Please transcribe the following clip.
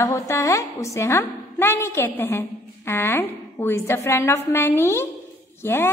होता है उसे हम मैनी कहते हैं। And who is the friend of Manny?